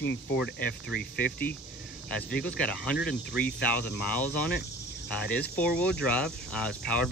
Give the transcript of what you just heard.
Ford F-350. This vehicle's got 103,000 miles on it. It is four-wheel drive. It's powered